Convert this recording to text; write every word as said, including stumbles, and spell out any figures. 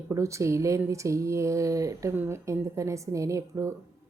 ఎప్పుడు చేయలేనిది చెయ్యటం ఎందుకనేసి నేను ఎప్పుడు.